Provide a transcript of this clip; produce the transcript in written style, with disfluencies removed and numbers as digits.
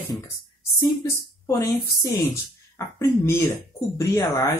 Técnicas simples, porém eficiente. A primeira, cobrir a laje.